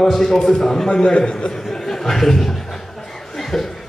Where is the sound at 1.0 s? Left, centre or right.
Left.